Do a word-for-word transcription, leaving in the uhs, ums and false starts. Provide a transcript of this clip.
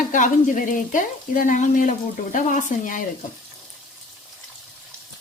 அவிஞ்சு வரைக்க இதை நாங்கள் மேலே போட்டு விட்டால் வாசனையாக இருக்கும்.